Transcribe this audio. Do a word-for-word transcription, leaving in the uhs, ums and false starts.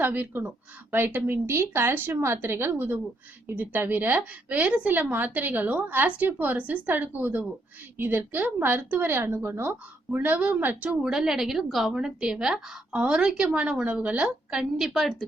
தவிர்க்கணும். Vitamin D, calcium மாத்திரைகள் உதவும். இது தவிர வேறு சில மாத்திரைகளும் ஆஸ்டியோபோரோசிஸ் தடுக்க உதவும். இதற்கு மருத்துவரை அணுகணும். உணவு மற்றும் உடல் எடையில் கவனம் தேவை. ஆரோக்கியமான உணவுகளை கண்டிப்பா எடுத்து.